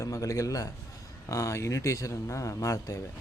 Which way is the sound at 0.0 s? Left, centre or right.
Left.